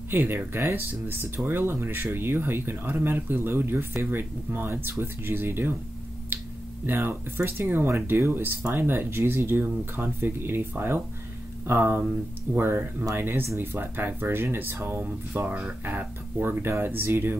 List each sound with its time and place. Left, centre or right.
0.1 s speech: right
6.9 s speech: right